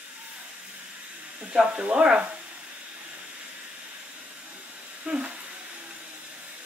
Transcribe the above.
With Dr. Laura.